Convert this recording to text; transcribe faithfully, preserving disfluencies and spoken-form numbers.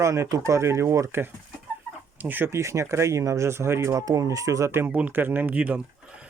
Рани тупорилі орки. І щоб їхня країна вже згоріла повністю за тим бункерним дідом.